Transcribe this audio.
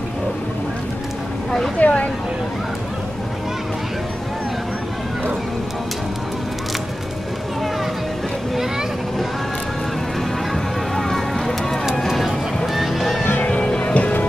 How you doing?